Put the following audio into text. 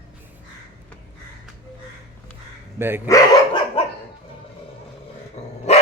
ബാക്കിൽ.